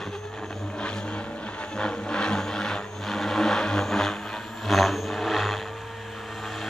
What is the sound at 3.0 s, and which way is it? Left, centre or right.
Vehicle, centre.